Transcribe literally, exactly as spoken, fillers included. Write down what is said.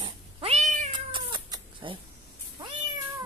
Sai.